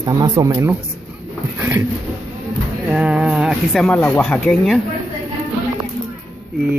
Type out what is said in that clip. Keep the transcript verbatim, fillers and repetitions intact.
Está más o menos. Uh, aquí se llama La Oaxaqueña. Y